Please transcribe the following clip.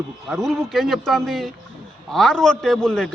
ఆ rule book ఏం చెప్తాంది? ఆర్ఓ టేబుల్ దగ్గర.